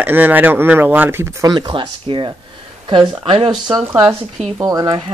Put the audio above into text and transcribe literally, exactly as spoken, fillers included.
And then I don't remember a lot of people from the classic era. Because I know some classic people, and I